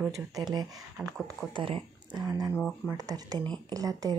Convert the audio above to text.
ಜೊತೆಲೇ ಅಲ್ಲಿ ಕೂತ್ಕೋತಾರೆ. ನಾನು ವಾಕ್ ಮಾಡ್ತಾಯಿರ್ತೀನಿ. ಇಲ್ಲ.